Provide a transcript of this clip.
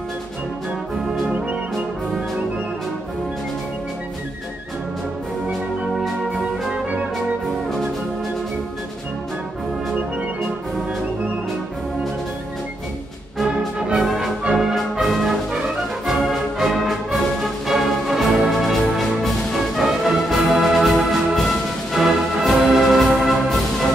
(no speech)